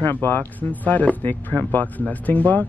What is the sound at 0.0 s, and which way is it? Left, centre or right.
Speech, left.